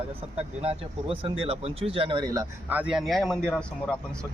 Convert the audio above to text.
प्रजासत्ताक दिनाच्या पूर्वसंध्येला 25 जानेवारीला आज या न्याय मंदिरासमोर आपण.